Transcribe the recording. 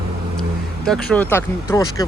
Так що так трошки.